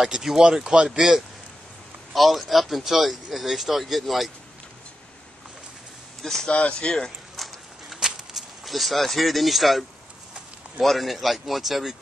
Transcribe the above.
Like if you water it quite a bit, all up until they start getting like this size here, then you start watering it like once every